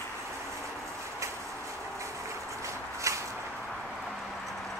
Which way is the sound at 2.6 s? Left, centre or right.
Right.